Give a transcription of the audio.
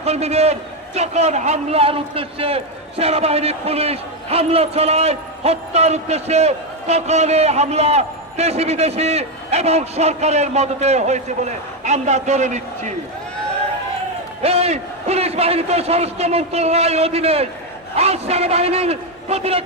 কর্মীদের যখন হামলার উদ্দেশ্যে সেনাবাহিনী পুলিশ হামলা চালায় হত্যার উদ্দেশ্যে, তখন এই হামলা দেশি বিদেশি এবং সরকারের মদতে হয়েছে বলে আমরা ধরে নিচ্ছি। এই পুলিশ বাহিনী তো স্বরাষ্ট্র মন্ত্রণালয়ের অধীনে, আর সেনাবাহিনীর প্রতিরক্ষা।